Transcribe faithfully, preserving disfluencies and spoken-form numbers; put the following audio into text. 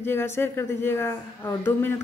दीजिएगा, शेयर कर दीजिएगा और दो मिनट।